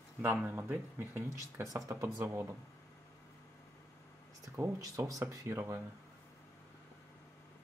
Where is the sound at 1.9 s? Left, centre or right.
Right.